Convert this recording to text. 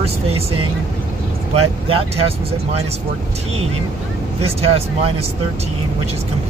Facing, but that test was at minus 14. This test minus 13, which is